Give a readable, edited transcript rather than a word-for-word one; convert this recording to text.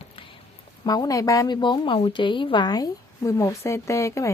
Mẫu này 34 màu chỉ vải 11 cm các bạn.